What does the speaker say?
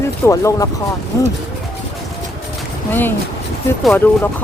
ซื้อตั๋วลงละครนี่ นี่ซื้อตั๋วดูละค